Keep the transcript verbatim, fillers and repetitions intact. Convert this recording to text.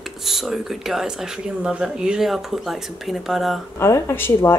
So good, guys. I freaking love it. Usually I'll put like some peanut butter. I don't actually like